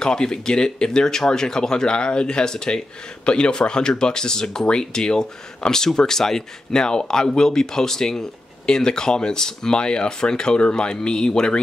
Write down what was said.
Copy of it, get it. If they're charging a couple hundred, I'd hesitate. But you know, for $100, this is a great deal. I'm super excited. Now, I will be posting in the comments my friend code or my me, whatever.